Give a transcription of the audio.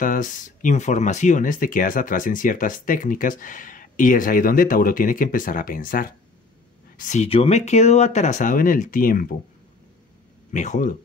Informaciones, te quedas atrás en ciertas técnicas y es ahí donde Tauro tiene que empezar a pensar. Si yo me quedo atrasado en el tiempo, me jodo.